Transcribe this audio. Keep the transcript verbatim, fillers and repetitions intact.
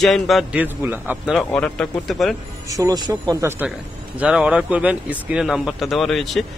Design বা ড্রেসগুলো আপনারা অর্ডারটা করতে পারেন ষোলোশো পঞ্চাশ টাকায়। যারা অর্ডার করবেন স্ক্রিনে নাম্বারটা দেওয়া রয়েছে।